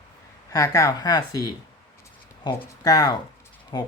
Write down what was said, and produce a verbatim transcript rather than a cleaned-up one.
ห้าเก้าห้าสี่ หกเก้าหก